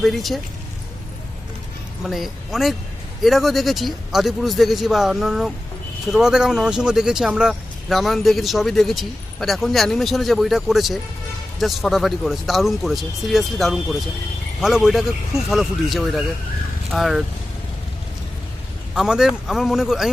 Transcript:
বেরিয়েছে, মানে অনেক এর আগেও দেখেছি, আদিপুরুষ দেখেছি বা অন্যান্য ছোটোবেলা থেকে আমরা নরসিংহ দেখেছি, আমরা রামায়ণ দেখেছি, সবই দেখেছি। বাট এখন যে অ্যানিমেশনে যে বইটা করেছে, জাস্ট ফাটাফাটি করেছে, দারুণ করেছে, সিরিয়াসলি দারুণ করেছে। ভালো বইটাকে খুব ভালো ফুটিয়েছে বইটাকে। আর আমার মনে আমি।